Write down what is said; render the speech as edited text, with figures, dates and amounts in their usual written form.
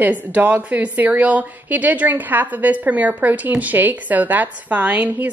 His dog food cereal. He did drink half of his Premier Protein shake, so that's fine. He's